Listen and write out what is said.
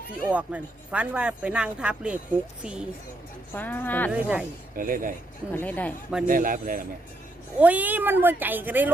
ที่ออกนั่นฝันว่าไปนั่งทับเลข64 ฟาด ก็เลยได้ ก็เลยได้ ก็เลยได้ บัดนี้ ได้หลายปานใดล่ะแม่ โอ้ยมันบ่ใจก็ได้